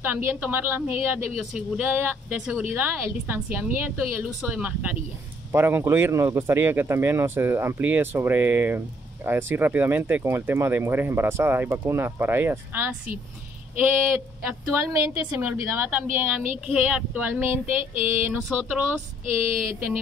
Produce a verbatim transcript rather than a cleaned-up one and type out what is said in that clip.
También tomar las medidas de bioseguridad, de seguridad, el distanciamiento y el uso de mascarilla. Para concluir, nos gustaría que también nos amplíe sobre, así rápidamente, con el tema de mujeres embarazadas. ¿Hay vacunas para ellas? Ah, sí. Eh, actualmente, se me olvidaba también a mí que actualmente eh, nosotros eh, tenemos